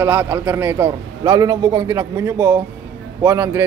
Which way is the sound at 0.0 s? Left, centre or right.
Centre.